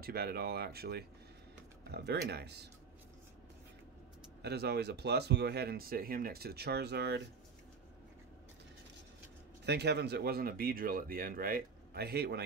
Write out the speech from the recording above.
Too bad at all, actually. Very nice. That is always a plus. We'll go ahead and sit him next to the Charizard. Thank heavens it wasn't a Beedrill at the end, right? I hate when I